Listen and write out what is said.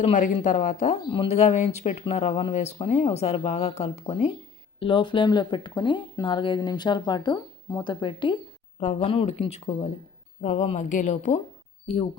మరిగిన తర్వాత ముందుగా వేయించి పెట్టుకున్న రవ్వను వేసుకొని ఒకసారి బాగా కలుపుకొని లో ఫ్లేమ్లో పెట్టుకొని 4-5 నిమిషాల పాటు మూత పెట్టి రవ్వను ఉడికించుకోవాలి. రవ్వ మగ్గేలోపు ఈ.